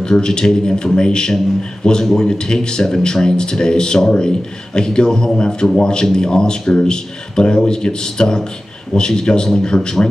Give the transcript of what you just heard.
Regurgitating information, wasn't going to take 7 trains today, sorry. I could go home after watching the Oscars, but I always get stuck while she's guzzling her drink.